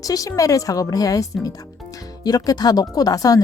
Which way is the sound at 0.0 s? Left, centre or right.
Left.